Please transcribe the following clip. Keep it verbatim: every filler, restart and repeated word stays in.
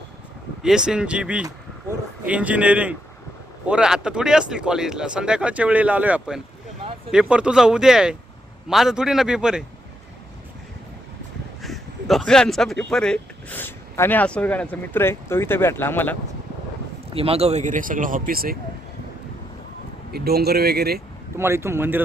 S N G B engineering. पोरं आता थोडी असतील कॉलेजला, संध्याकाळच्या वेळेला आलोय आपण. पेपर तुझा उद्या आहे, माझा थोडी ना पेपर आहे, दोघांचा पेपर आहे. आणि हा सोयगाण्याचा मित्र आहे, तो इथं भेटला आम्हाला. हे मागं वगैरे सगळं ऑफिस आहे, हे डोंगर वगैरे. तुम्हाला इथून मंदिर.